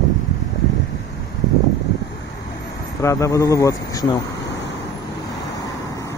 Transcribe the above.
Strada Vodolovodsk, Chișinău.